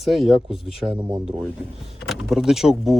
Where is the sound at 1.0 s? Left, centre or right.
Centre.